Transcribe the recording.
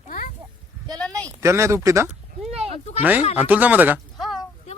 त्याला नाही. त्याला नाही उपटीता? नाही. आणि तुला जमत का?